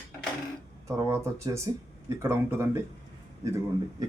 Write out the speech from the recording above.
తర్వాత వచ్చేసి ఇక్కడ ఉంటుందండి. ఇదిగోండి.